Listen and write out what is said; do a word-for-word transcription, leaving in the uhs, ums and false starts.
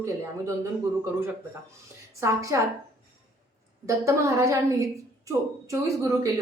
केले, आम्ही दोन दोन गुरु करू शकतो का? साक्षात दत्त महाराजांनी चो चोवीस गुरु केले.